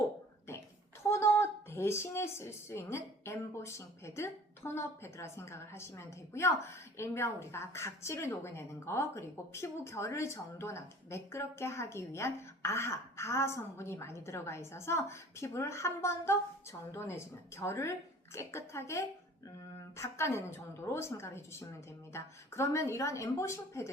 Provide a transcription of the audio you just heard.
네, 토너 대신에 쓸 수 있는 엠보싱 패드, 토너 패드라 생각을 하시면 되고요. 일명 우리가 각질을 녹여내는 거, 그리고 피부 결을 정돈하게, 매끄럽게 하기 위한 AHA, BHA 성분이 많이 들어가 있어서 피부를 한 번 더 정돈해주는, 결을 깨끗하게 닦아내는 정도로 생각을 해주시면 됩니다. 그러면 이러한 엠보싱 패드